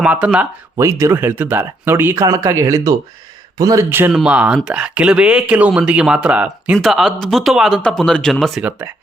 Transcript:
ಮಾತನ್ನ ವೈದ್ಯರು ಹೇಳ್ತಿದ್ದಾರೆ. ನೋಡಿ, ಈ ಕಾರಣಕ್ಕಾಗಿ ಹೇಳಿದ್ದು ಪುನರ್ಜನ್ಮ ಅಂತ. ಕೆಲವೇ ಕೆಲವು ಮಂದಿಗೆ ಮಾತ್ರ ಇಂಥ ಅದ್ಭುತವಾದಂಥ ಪುನರ್ಜನ್ಮ ಸಿಗತ್ತೆ.